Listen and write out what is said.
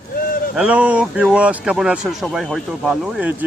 Hello viewers, কেমন আছেন সবাই? হয়তো ভালো। এই যে।